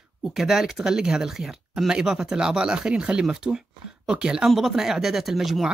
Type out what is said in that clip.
وكذلك تغلق هذا الخيار. أما إضافة الأعضاء الآخرين خليه مفتوح. Okay، الآن ضبطنا إعدادات المجموعة.